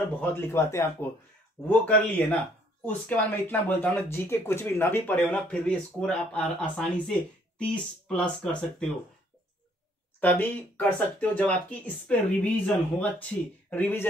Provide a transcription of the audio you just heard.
बहुत लिखवाते हैं आपको, वो कर लिए ना, उसके बाद मैं इतना बोलता हूँ ना, जीके कुछ भी ना भी पढ़े हो ना, फिर भी स्कोर आप आसानी से 30 प्लस कर सकते हो। तभी कर सकते हो जब आपकी इस पे रिवीजन हो, अच्छी रिवीजन।